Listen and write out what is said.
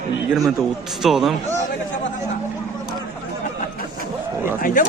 20 ta 30 ta odam.